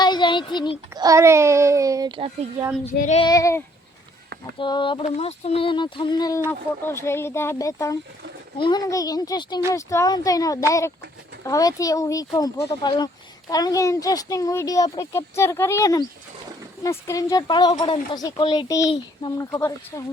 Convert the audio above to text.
અહીંથી અરે, traffic jam છે રે. આ તો આપણે મસ્ત મજાના થંબનેલના ફોટોસ લઈ લીધા બે ત્રણ. હું હે ને કંઈક ઇન્ટરેસ્ટિંગ વસ્તુ આવે ને તો એના ડાયરેક્ટ હવેથી એવું શીખું ફોટો પાડવાનું, કારણ કે ઇન્ટરેસ્ટિંગ વિડીયો આપણે કેપ્ચર કરીએ ને, એને સ્ક્રીનશોટ પાડવો પડે ને પછી ક્વોલિટી તમને ખબર જ છે.